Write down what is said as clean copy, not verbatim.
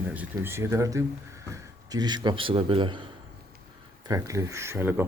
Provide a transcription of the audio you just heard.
Tövsiyə edərdim. Giriş qapısı da belə fərqli şüşəli qapı.